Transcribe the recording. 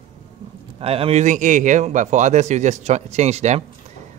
I'm using A here, but for others you just change them.